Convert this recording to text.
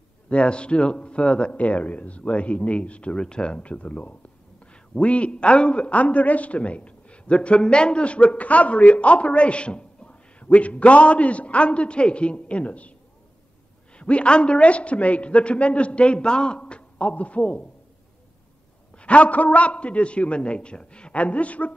There are still further areas where he needs to return to the Lord. We underestimate the tremendous recovery operation which God is undertaking in us. We underestimate the tremendous debacle of the fall. How corrupted is human nature. And this